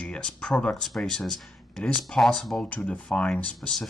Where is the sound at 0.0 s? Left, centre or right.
Centre.